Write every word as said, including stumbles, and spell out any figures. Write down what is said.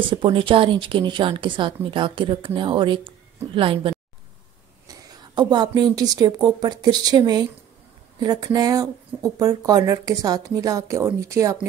से पौने चार इंच के निशान के साथ मिला के रखना है और एक लाइन बना। अब आपने इंची टेप को ऊपर तिरछे में रखना है, ऊपर कॉर्नर के साथ मिला के, और नीचे आपने।